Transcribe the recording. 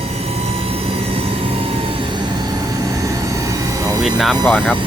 เอาวินน้ำก่อนครับ